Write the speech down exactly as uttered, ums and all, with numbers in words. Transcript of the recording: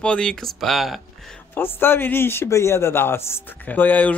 Pod X P. Postawiliśmy jedenastkę. To ja już